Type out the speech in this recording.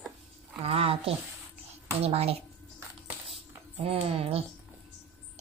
Ah, okey. Ini barang dia. Ni.